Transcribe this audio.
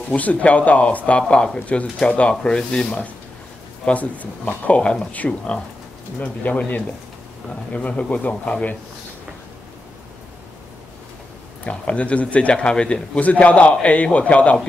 不是挑到 Starbucks，就是挑到 Crazy 马，不知道是马寇还是马丘啊？有没有比较会念的？啊，有没有喝过这种咖啡？啊，反正就是这家咖啡店，不是挑到 A 或挑到 B。